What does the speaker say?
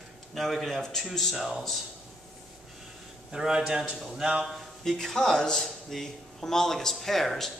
Now we could have two cells that are identical. Now, because the homologous pairs